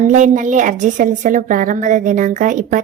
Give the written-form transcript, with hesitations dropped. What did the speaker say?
ಆನ್ಲೈನ್ನಲ್ಲಿ ಅರ್ಜಿ ಸಲ್ಲಿಸಲು ಪ್ರಾರಂಭದ ದಿನಾಂಕ.